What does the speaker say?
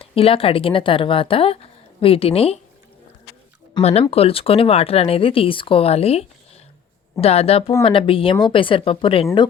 ఇలా కడిగిన తర్వాత వీటిని మనం కొలుచుకొని వాటర్ అనేది తీసుకోవాలి. దాదాపు మన బియ్యము పెసరపప్పు రెండు